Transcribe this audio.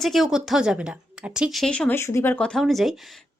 কেউ কোথাও যাবে না। আর ঠিক সেই সময় সুদীপার কথা অনুযায়ী।